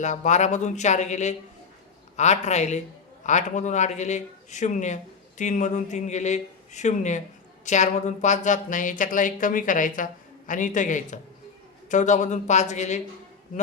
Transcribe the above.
12मधून 4 गेले 8 राहिले, 8मधून 8 गेले 0, 3मधून 3 गेले 0, 4मधून 5 जात नाही, याच्यातला एक कमी करायचा आणि इथं घ्यायचा. 14मधून 5 गेले.